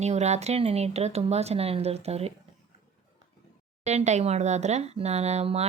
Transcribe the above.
ನೀವು ರಾತ್ರಿ ನೆನೆ ಇಟ್ಟರೆ ತುಂಬ ಚೆನ್ನಾಗಿ ನೆನೆದಿರ್ತಾವೆ ರೀ. ಇನ್ಸ್ಟೆಂಟಾಗಿ ಮಾಡೋದಾದ್ರೆ ನಾನು.